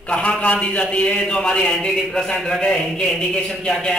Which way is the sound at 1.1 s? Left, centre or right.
Centre.